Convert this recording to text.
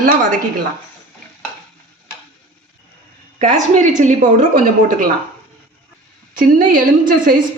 நல்லா வதக்கிக்கலாம். Kashmiri chilli powder கொஞ்சம் போட்டுக்கலாம். சின்ன எலுமிச்சை சைஸ்.